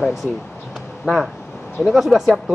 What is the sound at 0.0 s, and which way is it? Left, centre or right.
Speech, centre.